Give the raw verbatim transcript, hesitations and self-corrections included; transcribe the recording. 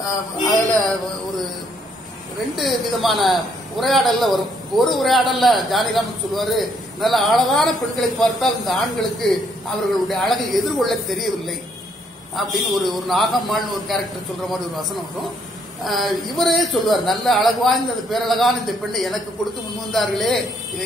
அதுல ஒரு ரெண்டு விதமான உரையாடல்ல வரும். ஒரு உரையாடல்ல ஜானகிராமன் சொல்லுவாரு, நல்ல அழகான பெண்களை பார்த்தால் இந்த ஆண்களுக்கு அவர்களுடைய அழகை எதிர்கொள்ள தெரியவில்லை அப்படின்னு ஒரு ஒரு நாகம்மாள்னு ஒரு கேரக்டர் சொல்ற மாதிரி ஒரு வசனம் வரும். இவரே சொல்வார், நல்ல அழகு வாய்ந்த அந்த பேரழகான இந்த பெண்ணை எனக்கு கொடுத்து முன் வந்தார்களே, இதை.